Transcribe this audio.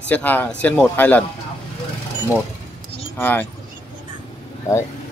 Set 2, set 1 hai lần. 1 2. Đấy.